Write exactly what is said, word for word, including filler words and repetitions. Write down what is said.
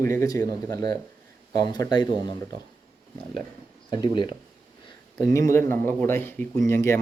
Video ഒക്കെ ചെയ്ത് നോക്കി നല്ല കംഫർട്ടായി തോന്നുന്നുണ്ട് കേട്ടോ. നല്ല അടിപൊളി കേട്ടോ. അപ്പോൾ ഇനി മുതൽ നമ്മളെ കൂടെ ഈ കുഞ്ഞൻ ക്യാമറ.